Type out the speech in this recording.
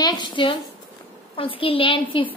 Next उसकी length.